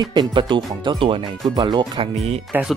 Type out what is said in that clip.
เป็นประตูของเจ้าตัวในฟุตบอลโลกครั้งนี้แต่สุด